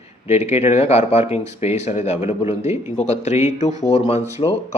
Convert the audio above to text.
డెడికేటెడ్గా car parking space అనేది available ఉంది. ఇంకొక 3 to 4 మంత్స్లో.